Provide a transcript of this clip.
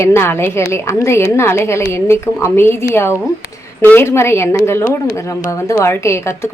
எண்ண அலைகளே. அந்த எண்ண அலைகளை என்றைக்கும் அமைதியாகவும் நேர்மறை எண்ணங்களோடும் நம்ம வந்து வாழ்க்கையை கற்றுக்.